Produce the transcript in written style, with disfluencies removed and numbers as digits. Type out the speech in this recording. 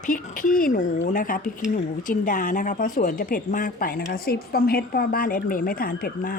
พริกขี้หนูนะคะพริกขี้หนูจินดานะคะเพราะสวนจะเผ็ดมากไปนะคะ10กว่าเม็ดเพราะบ้านเอ็ดเมย์ไม่ทานเผ็ดมาก